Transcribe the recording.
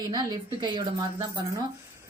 Left கையோட mark தான் பண்ணணும்.